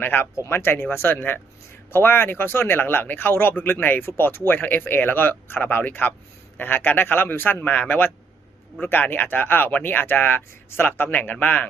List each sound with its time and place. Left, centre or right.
0.0 s speech: left
0.3 s speech: left